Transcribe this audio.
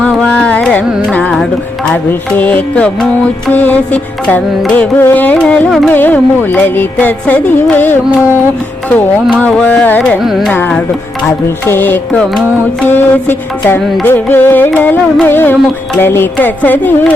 సోమవారన్నాడు అభిషేకము చేసి సంధ్య వేళలో మేము లలిత చదివేము. సోమవారన్నాడు అభిషేకము చేసి సంధ్య వేళలో మేము లలిత చదివే.